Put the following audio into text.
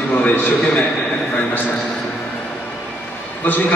ころで一生懸命やってまいりました。今年に